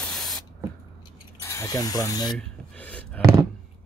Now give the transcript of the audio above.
Again, brand new.